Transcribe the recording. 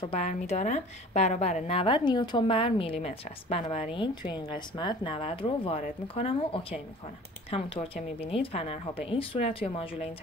رو برمیدارم، برابر 90 نیوتن بر میلیمتر است. بنابراین توی این قسمت 90 رو وارد می‌کنم و OK می‌کنم. همونطور که می‌بینید فنرها به این صورت توی ماژول.